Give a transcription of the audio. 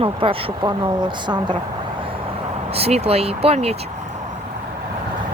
Першу пана Олександра. Світла її пам'ять.